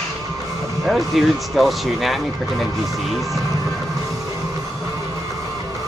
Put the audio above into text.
Those dudes still shooting at me, freaking NPCs.